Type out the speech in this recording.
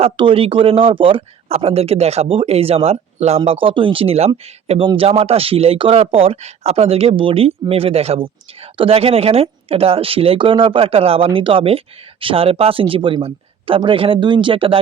তৈরি করে নেওয়ার পর আপনাদেরকে দেখাবো এই জামার লম্বা কত ইঞ্চি নিলাম এবং জামাটা সেলাই করার পর আপনাদেরকে বডি মেপে দেখাবো। তো দেখেন এখানে এটা সেলাই করে নেওয়ার পর একটা রাবার নিতে হবে 5.5 ইঞ্চি পরিমাণ। তারপরে এখানে 2 ইঞ্চি একটা দাগ।